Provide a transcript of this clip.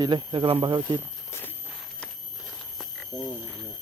Leh, kelambah kecil.